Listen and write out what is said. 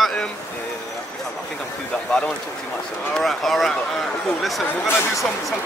Him. Yeah, I think I'm clued up, but I don't want to talk too much. So. All right, cool. Listen, we're gonna do some.